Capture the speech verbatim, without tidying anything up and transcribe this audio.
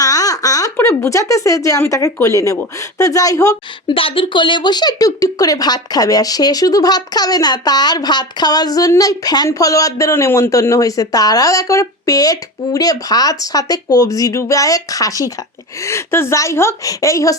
আ করে বোঝাতেছে যে আমি তাকে কোলে নেব। তো যাই হোক, দাদুর কোলে বসে টুকটুক করে ভাত খাবে। আর সে শুধু ভাত খাবে না, তার ভাত খাওয়ার জন্যই ফ্যান ফলোয়ারদেরও নেমন্তন্ন হয়েছে, তারাও একেবারে পেট পুড়ে ভাত সাথে কবজি ডুবায় খাসি খাবে। তো যাই হোক, এই।